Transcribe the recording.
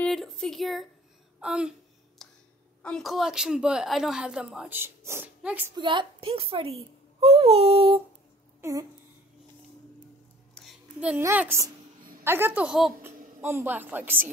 Figure collection, but I don't have that much. Next, we got Pink Freddy. Ooh. The next, I got the whole Blacklight series.